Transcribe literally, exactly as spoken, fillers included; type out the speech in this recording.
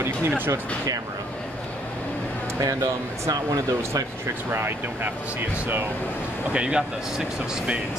You can even show it to the camera. And um, it's not one of those types of tricks where I don't have to see it, so... Okay, you got the six of spades.